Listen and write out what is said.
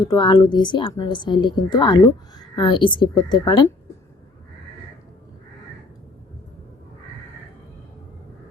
দুটো আলু দিয়েছি, আপনারা চাইলে কিন্তু আলু স্কিপ করতে পারেন।